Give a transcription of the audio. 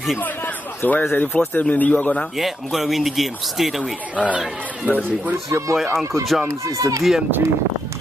Him. So what is it? The first 10 minutes you are gonna? Yeah, I'm gonna win the game straight away. Alright. Well, this is your boy Uncle Drums. It's the DMG.